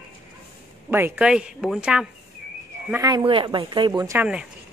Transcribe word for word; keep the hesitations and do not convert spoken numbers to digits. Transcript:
bảy cây bốn trăm. Mã hai mươi ạ, bảy cây bốn trăm này.